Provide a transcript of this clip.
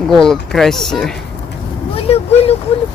Голубь красивый.